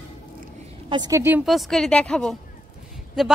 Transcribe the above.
আজকে ডিম পোস্ট করে দেখাবো যে।